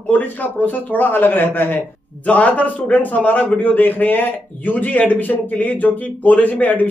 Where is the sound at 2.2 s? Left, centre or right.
Left.